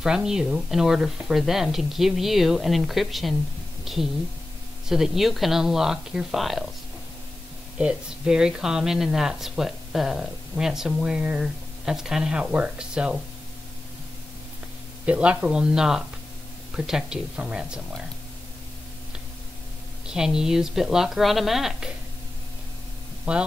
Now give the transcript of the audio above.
From you in order for them to give you an encryption key so that you can unlock your files. It's very common, and that's what ransomware, that's kind of how it works. So BitLocker will not protect you from ransomware. Can you use BitLocker on a Mac? Well,